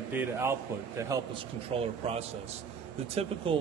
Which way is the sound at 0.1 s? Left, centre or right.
Centre.